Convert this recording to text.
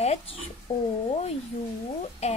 HOUSE।